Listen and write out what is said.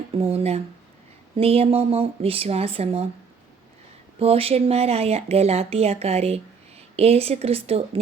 3. നിയമമോ വിശ്വാസമോ? ഭോഷന്മാരായ ഗലാത്യക്കാരെ, യേശുക്രിസ്തു.